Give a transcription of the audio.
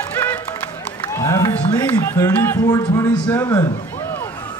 Mavericks lead 34-27.